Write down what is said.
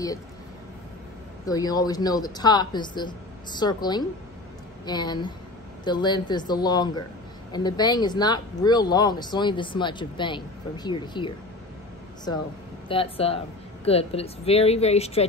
It. So you always know the top is the circling and the length is the longer. And the bang is not real long. It's only this much of bang from here to here. So that's good, but it's very, very stretchy.